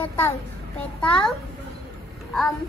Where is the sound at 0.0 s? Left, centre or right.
Centre.